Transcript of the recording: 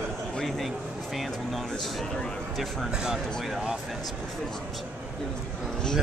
What do you think fans will notice different about the way the offense performs? We